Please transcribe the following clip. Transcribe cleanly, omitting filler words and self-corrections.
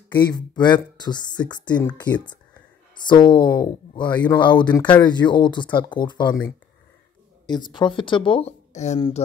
Gave birth to 16 kids. So, you know, I would encourage you all to start goat farming. It's profitable and